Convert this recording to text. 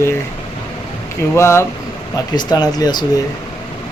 किंवा पाकिस्तानातली असू दे.